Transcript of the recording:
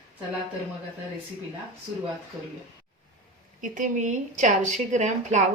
चला तर मग आता रेसिपीला सुरुवात करूया. इथे मी 400 ग्रॅम फ्लावर.